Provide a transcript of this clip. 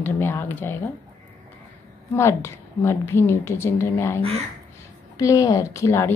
में आ जाएगा। Mud, mud भी न्यूट्रल जेंडर में आएंगे। प्लेयर, खिलाड़ी।